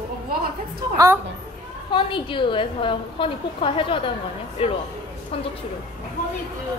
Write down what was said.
무화과 텍스처가 어? Honeydew에서 honey 포카 해줘야 되는 거 아니야? 일로 와. 선조추를. Honeydew.